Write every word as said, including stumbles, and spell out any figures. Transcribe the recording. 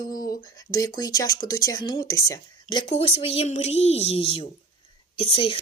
до якої тяжко дотягнутися. Для когось ви є мрією. І цей